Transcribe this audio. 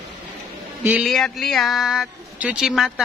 Dilihat-lihat, cuci mata.